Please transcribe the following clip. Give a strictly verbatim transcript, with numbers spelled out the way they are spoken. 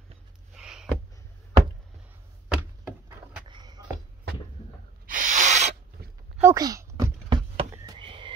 Okay.